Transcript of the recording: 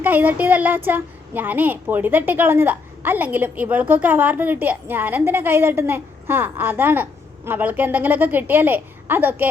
കൈ തട്ടിയതല്ല അച്ഛാ, ഞാനേ പൊടി തട്ടിക്കളഞ്ഞതാ. അല്ലെങ്കിലും ഇവൾക്കൊക്കെ അവാർഡ് കിട്ടിയ ഞാനെന്തിനാ കൈ തട്ടുന്നേ? ആ അതാണ്, അവൾക്ക് എന്തെങ്കിലുമൊക്കെ കിട്ടിയാലേ അതൊക്കെ.